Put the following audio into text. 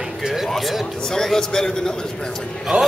Good, awesome. Good. Some of us better than others, apparently. Oh.